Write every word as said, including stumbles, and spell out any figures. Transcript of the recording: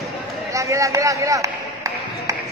Gilang, gilang, gilang, gilang.